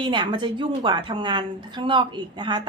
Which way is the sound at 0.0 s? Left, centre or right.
Right.